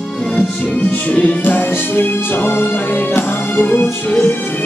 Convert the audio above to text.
情绪在心中回荡不去。